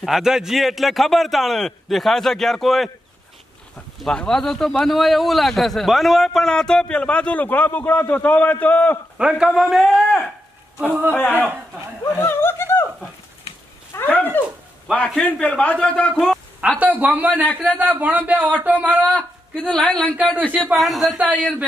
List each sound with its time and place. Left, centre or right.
0.0 s a man's voice: centre
4.0 s a man's voice: centre
9.2 s a man's voice: centre
10.9 s speech: right
12.2 s speech: left
14.0 s dog: left
15.2 s a man's voice: centre
17.0 s speech: right
17.3 s speech: left
17.7 s speech: right
19.0 s a man's voice: centre
20.7 s a man's voice: centre
21.2 s speech: right